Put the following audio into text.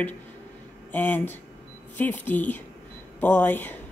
150 by